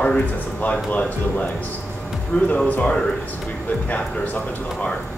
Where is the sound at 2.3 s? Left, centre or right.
Left.